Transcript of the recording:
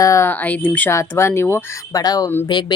5 ನಿಮಿಷ ಅಥವಾ ನೀವು ಬೇಗ.